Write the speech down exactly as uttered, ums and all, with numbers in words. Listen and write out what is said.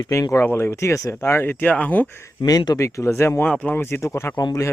Repairing কৰাব লাগিব, ঠিক আছে। তাৰ এতিয়া আহোঁ মেইন টপিকটোলৈ, যে মই আপোনালোকক যিটো কথা ক'ম বুলি।